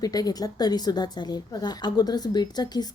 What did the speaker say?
पिठं घेतला तरीसुद्धा चालेल. बघा, अगोदरच बीटचा किस.